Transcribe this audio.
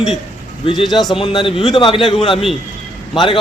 विजेच्या संबंधाने विविध मागण्या घेऊन आम्ही मारेगाव.